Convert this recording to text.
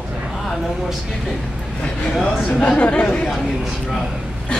I was like, no more skipping, you know? So that really got me into Serato.